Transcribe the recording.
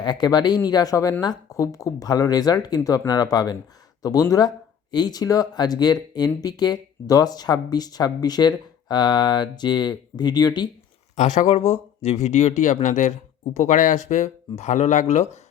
একেবারেই নিরাশ হবেন না, খুব খুব ভালো রেজাল্ট কিন্তু আপনারা পাবেন। তো বন্ধুরা, এই ছিল আজকের এনপিকে 10-26-26-এর যে ভিডিওটি। আশা করব যে ভিডিওটি আপনাদের উপকারে আসবে, ভালো লাগলো।